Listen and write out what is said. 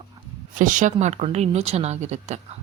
ಫ್ರೆಶ್ಶಾಗಿ ಮಾಡಿಕೊಂಡ್ರೆ ಇನ್ನೂ ಚೆನ್ನಾಗಿರುತ್ತೆ.